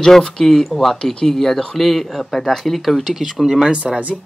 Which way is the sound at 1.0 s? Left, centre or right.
Centre.